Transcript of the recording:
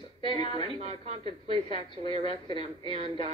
They had him. Compton police actually arrested him, and.